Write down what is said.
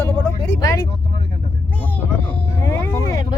বাড়ি। হ্যাঁ।